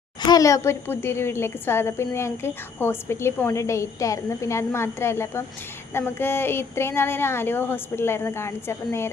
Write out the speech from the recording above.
Hello, അപ്പോൾ ഒരു പുതിയൊരു വീട്ടിലേക്ക് സ്വാഗതം. അപ്പോൾ ഇന്ന് ഞങ്ങൾക്ക് ഹോസ്പിറ്റലിൽ പോകേണ്ട ഡേറ്റ് ആയിരുന്നു. പിന്നെ അത് മാത്രമല്ല, അപ്പം നമുക്ക് ഇത്രയും നാൾ ഞാൻ ആലുവ ഹോസ്പിറ്റലിലായിരുന്നു കാണിച്ചത്. അപ്പം നേരെ.